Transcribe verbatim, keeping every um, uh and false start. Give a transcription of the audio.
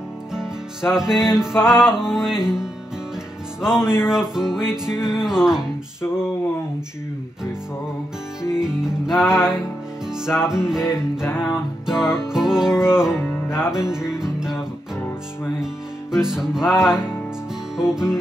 'Cause I've been following this lonely road for way too long, so won't you pray for me tonight? 'Cause I've been heading down a dark cold road. I've been dreaming of a porch swing with some lights, hoping.